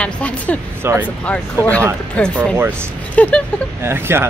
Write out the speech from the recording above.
That's Sorry. That's some hardcore That's for a horse. Yeah.